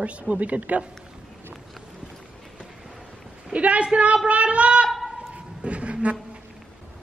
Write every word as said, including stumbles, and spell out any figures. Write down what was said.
We'll be good to go. You guys can all bridle up.